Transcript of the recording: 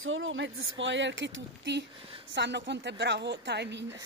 Solo mezzo spoiler che tutti sanno quanto è bravo Taemin.